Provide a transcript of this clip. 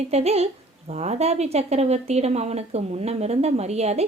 வாதாபி சக்கரவர்த்தியிடம் அவனுக்கு முன்னமிருந்த மரியாதை